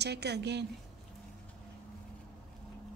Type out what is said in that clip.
Check again.